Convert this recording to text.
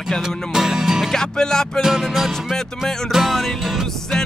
De una muela. Acá pela, una noche me tomé un ron y las luces.